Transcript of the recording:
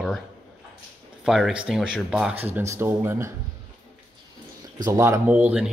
Fire extinguisher box has been stolen. There's a lot of mold in